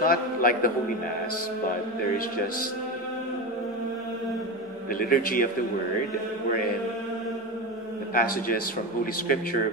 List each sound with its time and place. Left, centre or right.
0.0 s a man's voice: left
2.1 s a man's voice: left
4.9 s a man's voice: left
8.1 s a man's voice: left